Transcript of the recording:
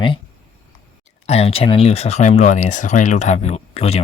အဲကြောင့် channel လေးကို subscribe လုပ်ရတဲ့ subscribe လုပ်ထားပြီးပြောချင်။